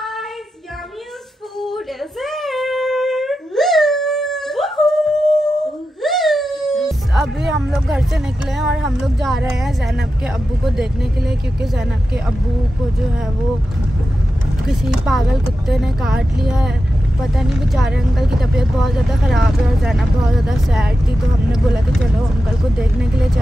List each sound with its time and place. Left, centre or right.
2.2 s dog: centre
14.9 s speech: centre
22.8 s speech: centre